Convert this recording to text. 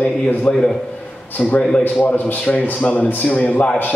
8 years later, some Great Lakes waters were strange smelling and Syrian live.